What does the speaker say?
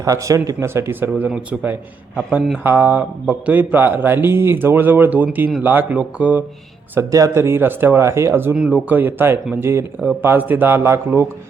हा क्षण टिपण्यासाठी सर्वजण उत्सुक आहे. आपण हा बघतोय रॅली, जवळजवळ 2-3 लाख लोक सध्या तरी रस्त्यावर आहे. अजून लोक येत आहेत, म्हणजे 5 ते 10 लाख लोक.